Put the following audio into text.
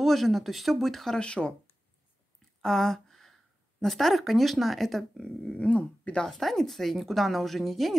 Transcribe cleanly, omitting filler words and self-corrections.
То есть все будет хорошо. А на старых, конечно, это, ну, беда останется, и никуда она уже не денется.